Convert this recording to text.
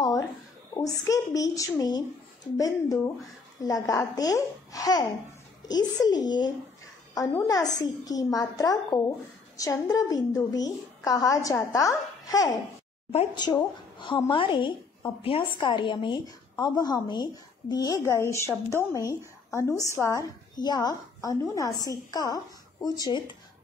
और उसके बीच में बिंदु लगाते हैं, इसलिए अनुनासिक की मात्रा को चंद्रबिंदु भी कहा जाता है। बच्चों, हमारे अभ्यास कार्य में अब हमें दिए गए शब्दों में अनुस्वार या अनुनासिक का उचित।